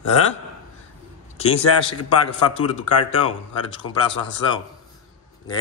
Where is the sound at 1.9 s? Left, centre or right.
Left.